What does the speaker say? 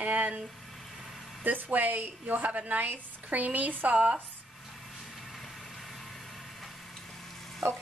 And this way you'll have a nice creamy sauce.